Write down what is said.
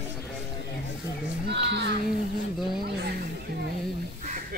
बैठी है बात मेरी।